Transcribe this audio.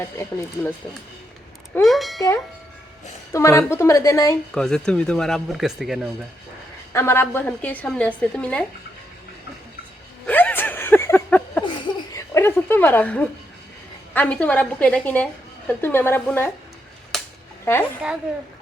এখন ঈদ বোনাস দাও। কে তোমার আব্বু তোমার দে নাই? কজে তুমি তোমার আব্বুর কাছ থেকে নাও গা। আমার আব্বু এখন কে সামনে আসছে, তুমি না? ওটা তো তোমার আব্বু। আমি তোমার আব্বুকে এটা কিনে, তাহলে তুমি আমার আব্বু না? হ্যাঁ।